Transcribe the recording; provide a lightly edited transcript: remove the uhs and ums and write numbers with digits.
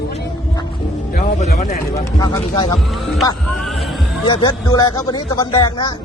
เดี๋ยวไปเดี๋ยววันแดงดีป่ะ ครับครับใช่ครับไป เฮียเพชรดูแลครับวันนี้ตะวันแดงนะฮะ